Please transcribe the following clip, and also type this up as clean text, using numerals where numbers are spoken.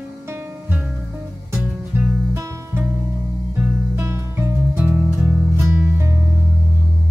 (no speech)